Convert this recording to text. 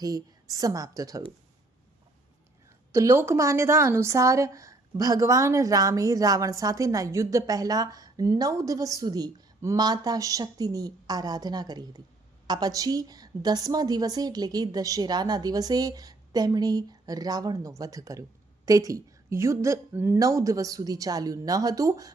સમાપ્ત થયું. તો લોકમાન્યતા અનુસાર ભગવાન રામે રાવણ સાથેના યુદ્ધ પહેલા 9 દિવસ સુધી માતા શક્તિની આરાધના કરી હતી. આ પછી 10મા દિવસે, એટલે કે દશેરાના દિવસે તેમણે રાવણનો વધ કર્યો. તેથી યુદ્ધ 9 દિવસ સુધી ચાલ્યું ન હતું.